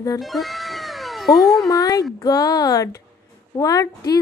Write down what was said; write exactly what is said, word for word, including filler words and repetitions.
Oh my god, what is.